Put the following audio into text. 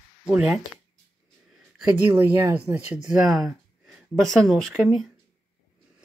Гулять. Ходила я, значит, за босоножками.